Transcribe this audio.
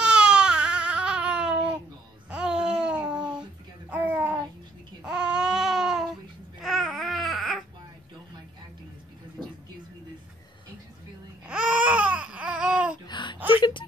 Angles. Put together person, I usually can handle situations very well. That's why I don't like acting, is because it just gives me this anxious feeling. And I don't know.